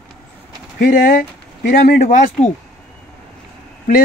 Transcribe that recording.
फिर है पिरामिड वास्तु।